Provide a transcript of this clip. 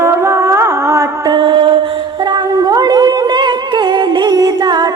वाट, रांगोळीने केली दाट.